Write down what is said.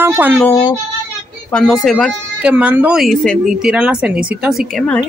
Cuando se va quemando y tiran las cenicitas y quema, ¿eh?